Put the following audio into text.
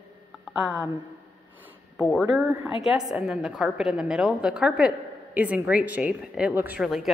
border, I guess, and then the carpet in the middle. The carpet is in great shape. It looks really good.